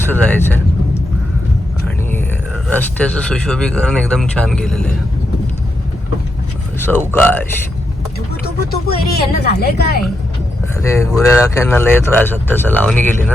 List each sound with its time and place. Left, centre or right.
0.1 s vehicle: centre
2.6 s speech: centre
6.7 s speech: centre
9.1 s a woman's voice: left
10.8 s speech: centre